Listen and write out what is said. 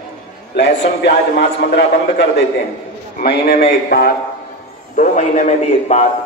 लहसुन प्याज मांस मदिरा बंद कर देते हैं, महीने में एक बार, 2 महीने में भी एक बार।